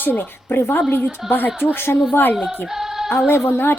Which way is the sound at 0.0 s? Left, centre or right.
Left.